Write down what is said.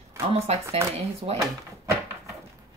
Almost like standing in his way.